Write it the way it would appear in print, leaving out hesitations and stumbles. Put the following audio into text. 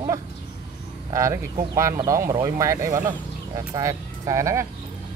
អានេះគេគប់បានម្ដង100ម៉ែត្រអីបាទណាខ្សែហ្នឹងណា។